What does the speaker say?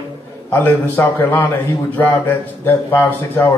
I live in South Carolina, and he would drive that 5-6 hour.